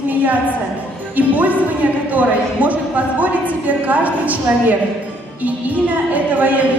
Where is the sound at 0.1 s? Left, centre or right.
Right.